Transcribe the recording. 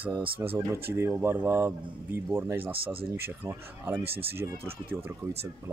Jsme zhodnotili oba dva výborné nasazení, všechno, ale myslím si, že o trošku ty Otrokovice.